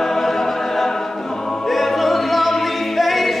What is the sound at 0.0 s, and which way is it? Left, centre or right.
Choir, centre.